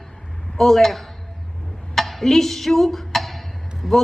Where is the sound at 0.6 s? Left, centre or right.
Centre.